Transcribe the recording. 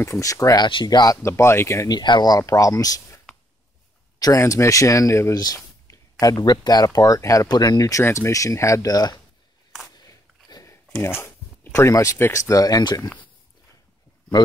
From scratch. He got the bike and it had a lot of problems. Transmission, it was had to rip that apart, had to put in a new transmission, had to, pretty much fix the engine.